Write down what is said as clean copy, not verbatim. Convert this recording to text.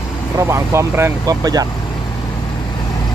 ระหว่างความแรงกับความประหยัด